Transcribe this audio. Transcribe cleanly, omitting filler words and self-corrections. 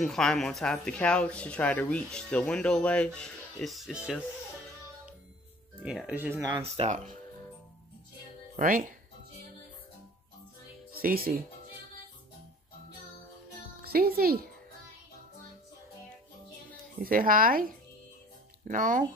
Climb on top of the couch to try to reach the window ledge. It's just, yeah, it's just nonstop. Right? Cece. Cece. You say hi? No?